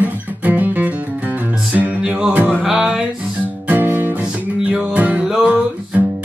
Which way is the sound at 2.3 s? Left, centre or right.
Right.